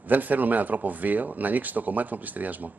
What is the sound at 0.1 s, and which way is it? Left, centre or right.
Speech, right.